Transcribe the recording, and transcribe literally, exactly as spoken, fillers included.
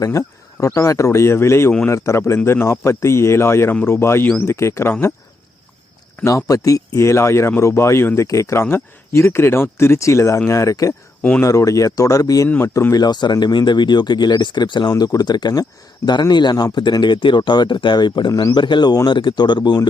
ரொட்டவேட்டருடைய விலை ஓனர் தரப்புலேருந்து நாற்பத்தி ஏழாயிரம் ரூபாய் வந்து கேட்குறாங்க. நாற்பத்தி ஏழாயிரம் ரூபாய் வந்து கேட்குறாங்க. இருக்கிற இடம் திருச்சியில் தாங்க இருக்குது. ஓனருடைய தொடர்பு எண் மற்றும் விலாசம் ரெண்டுமே இந்த வீடியோக்கு கீழே டிஸ்கிரிப்ஷனில் வந்து கொடுத்துருக்காங்க. தரணியில் நாற்பத்தி ரெண்டு கத்தி ரொட்டாவேட்டர் தேவைப்படும் நண்பர்கள் ஓனருக்கு தொடர்பு கொண்டு.